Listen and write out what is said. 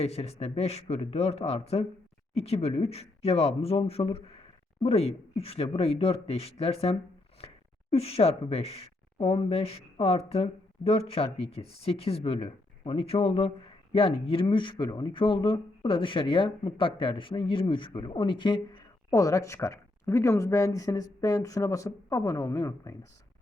İçerisinde 5 bölü 4 artı 2 bölü 3 cevabımız olmuş olur. Burayı 3 ile burayı 4 ile eşitlersem 3 çarpı 5 15 artı 4 çarpı 2 8 bölü 12 oldu. Yani 23 bölü 12 oldu. Bu da dışarıya mutlak değer dışına 23 bölü 12 olarak çıkar. Videomuzu beğendiyseniz beğen tuşuna basıp abone olmayı unutmayınız.